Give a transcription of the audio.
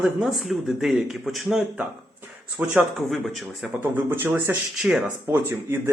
Але в нас люди деякі починають так. Спочатку вибачилися, потім вибачилися ще раз, потім іде.